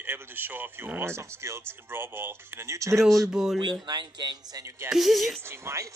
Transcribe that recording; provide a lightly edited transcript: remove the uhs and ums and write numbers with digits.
Able to show off your No, awesome skills in Brawl Ball in a new challenge. Brawl Ball. Win 9 games and you get Che si PSG Mike.